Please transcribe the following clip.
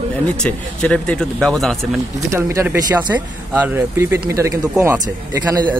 নিচ্ছে সেটার ভিতরে একটু ব্যবধান আছে, মানে ডিজিটাল মিটারে বেশি আছে আর প্রিপেড মিটারে কিন্তু কম আছে। এখানে।